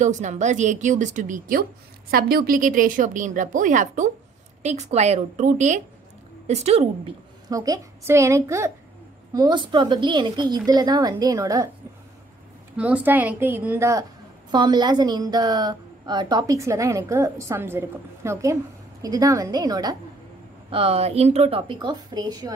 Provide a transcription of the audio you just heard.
Those numbers, a cube is to b cube. Subduplicate ratio அப்படின்றப்போ you have to take square root, root a is to root b. Okay, so எனக்கு most probably எனக்கு இதில் தான் வந்து என்னோட மோஸ்ட்டாக எனக்கு இந்த ஃபார்முலாஸ் அண்ட் இந்த டாபிக்ஸில் தான் எனக்கு சம்ஸ் இருக்கும். ஓகே, இதுதான் வந்து என்னோட intro topic of ratio.